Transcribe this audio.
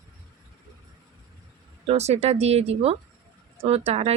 তো সেটা দিয়ে দিব। তো তার